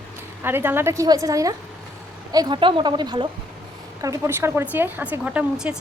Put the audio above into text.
আর এই জানলাটা কি হয়েছে জানি না। এই ঘরটাও মোটামুটি ভালো, কালকে পরিষ্কার করেছি, আজকে ঘরটা মুছেছি।